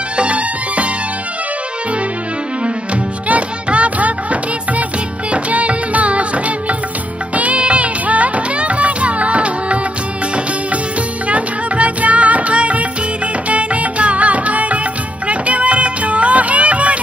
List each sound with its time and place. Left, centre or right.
0.2 s music: right
2.6 s music: right
11.2 s music: right